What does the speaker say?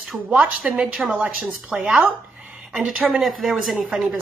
To watch the midterm elections play out and determine if there was any funny business.